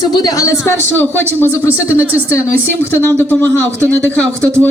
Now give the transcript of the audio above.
Буде, але спершу хочемо запросити на цю сцену усім, хто нам допомагав, хто надихав, хто творив.